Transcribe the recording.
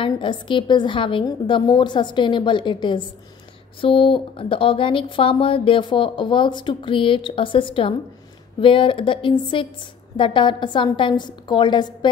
Landscape is having, the more sustainable it is. So the organic farmer therefore works to create a system where the insects that are sometimes called as